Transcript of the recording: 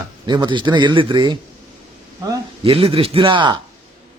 ನೀವು ಮತ್ತೆ ಇಷ್ಟು ದಿನ ಎಲ್ಲಿದ್ರಿ? ಎಲ್ಲಿದ್ರಿ ಇಷ್ಟು ದಿನ?